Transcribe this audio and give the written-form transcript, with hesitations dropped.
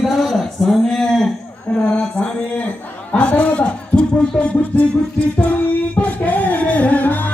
తర్వాత స్వామి స్వామి, ఆ తర్వాత చూపులతో గుచ్చి గుచ్చి చంపకే.